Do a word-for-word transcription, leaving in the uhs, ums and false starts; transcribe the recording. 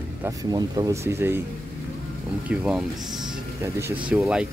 Tá filmando pra vocês aí. Vamos que vamos. Já deixa seu like.